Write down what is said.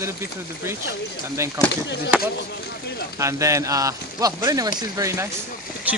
Little bit of the bridge and then come here to this spot, and then well, but anyways, it's very nice. Cheap.